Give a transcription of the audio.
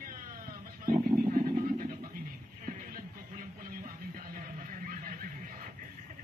Mas maintindihan ng mga tagapakinig. Tulad ko, kulang-kulang yung aking kaalaman.